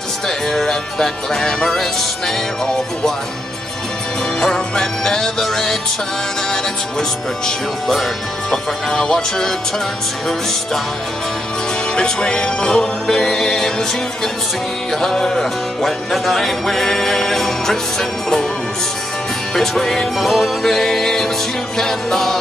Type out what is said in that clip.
To stare at that glamorous snare all the while. Her men never return, and it's whispered she'll burn. But for now, watch her turn, see her style. Between moonbeams you can see her when the night wind drifts and blows. Between moonbeams you can love.